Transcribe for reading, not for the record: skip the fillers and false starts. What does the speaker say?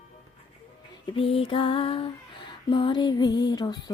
이 비가 머리 위로.